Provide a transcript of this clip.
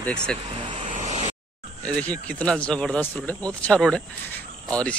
देख सकते हैं, ये देखिए कितना ज़बरदस्त रोड है, बहुत अच्छा रोड है। और इस।